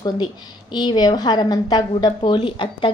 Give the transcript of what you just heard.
ఈ వ్యవహారమంతా కూడా పోలి అత్త.